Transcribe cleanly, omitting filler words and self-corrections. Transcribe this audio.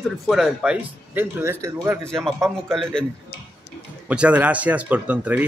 Y fuera del país, dentro de este lugar que se llama Pamukkale Denizli. Muchas gracias por tu entrevista.